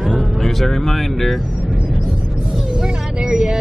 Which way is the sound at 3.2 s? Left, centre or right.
Right.